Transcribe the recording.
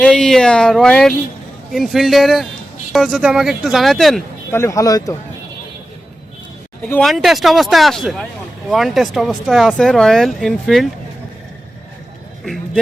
এই রয়্যাল এনফিল্ডের যদি আমাকে একটু জানাতেন তাহলে ভালো হতো। কি ওয়ান টেস্ট অবস্থায় আসছে? ওয়ান টেস্ট অবস্থায় আছে রয়্যাল এনফিল্ড।